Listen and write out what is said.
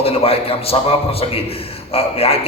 മുതൽ വായിക്കാം. സഭാപ്രസംഗി.